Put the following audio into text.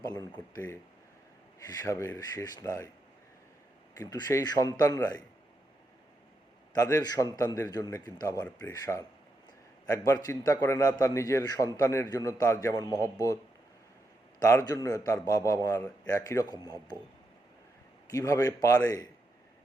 পালন করতে হিসাবের শেষ নাই। কিন্তু সেই সন্তানরাই তাদের সন্তানদের জন্য কিন্তু আবার প্রেশান। একবার চিন্তা করে না, তার নিজের সন্তানের জন্য তার যেমন মহব্বত, তার জন্য তার বাবা মার একই রকম মহব্বত। কিভাবে পারে?